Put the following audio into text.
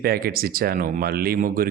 Packets ఇచ్చాను. మళ్ళీ ముగ్గురు.